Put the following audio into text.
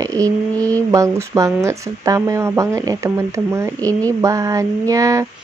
Ini bagus banget serta mewah banget ya teman-teman. Ini bahannya